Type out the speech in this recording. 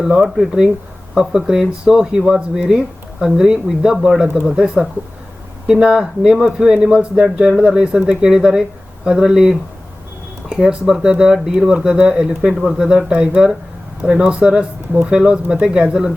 Loud twittering of a crane, so he was very angry with the bird ಅಂತ ಬಂದರೆ ಸಾಕು. ಇನ್ನು "Name a few animals that join the race" ಅಂತ ಕೇಳಿದ್ದಾರೆ. ಅದರಲ್ಲಿ ಹೇರ್ಸ್ ಬರ್ತದೆ, ಡೀರ್ ಬರ್ತದೆ, ಎಲಿಫೆಂಟ್ ಬರ್ತದೆ, ಟೈಗರ್, ರೈನೋಸರಸ್, ಬೊಫೆಲೋಸ್ ಮತ್ತು ಗ್ಯಾಜಲ್ ಅಂತ.